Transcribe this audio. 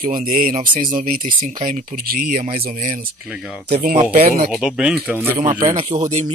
Que eu andei, 995 km por dia, mais ou menos. Que legal. Teve uma perna. Rodou bem então, né? Teve uma perna que eu rodei.